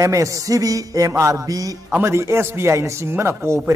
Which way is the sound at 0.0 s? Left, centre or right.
Right.